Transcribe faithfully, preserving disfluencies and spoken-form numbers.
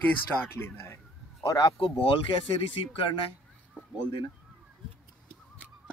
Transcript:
के स्टार्ट लेना है। और आपको बॉल कैसे रिसीव करना है, बॉल देना।